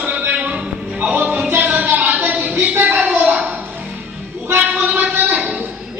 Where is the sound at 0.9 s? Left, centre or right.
Right.